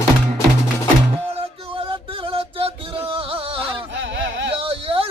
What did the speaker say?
உனக்கு உதட்டில் நட்சத்திரம்.